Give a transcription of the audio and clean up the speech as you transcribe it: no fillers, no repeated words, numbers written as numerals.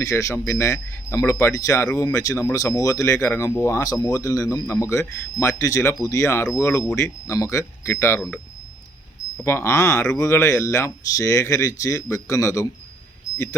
ശേഷം പിന്നെ നമ്മൾ പഠിച്ച അറിവും വെച്ച് നമ്മൾ സമൂഹത്തിലേക്ക് ഇറങ്ങുമ്പോൾ ആ സമൂഹത്തിൽ നിന്നും നമുക്ക് മറ്റ് ചില പുതിയ അറിവുകൾ കൂടി നമുക്ക് കിട്ടാറുണ്ട്. അപ്പോൾ ആ അറിവുകളെയെല്ലാം ശേഖരിച്ച് വെക്കുന്നതും.